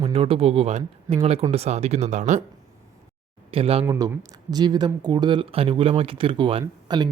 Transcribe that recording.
മുന്നോട്ട് പോകുവാൻ നിങ്ങളെക്കൊണ്ട് സാധിക്കുന്നതാണ്. എല്ലാം കൊണ്ടും ജീവിതം കൂടുതൽ അനുകൂലമാക്കി തീർക്കുവാൻ അല്ലെങ്കിൽ.